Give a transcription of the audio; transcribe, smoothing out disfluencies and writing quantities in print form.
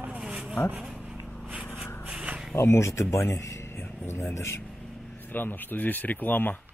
А? А может и баня, я не знаю даже. Странно, что здесь реклама.